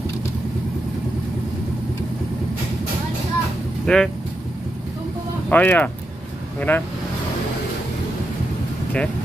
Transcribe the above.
Oke. Oh iya, gimana? Oke.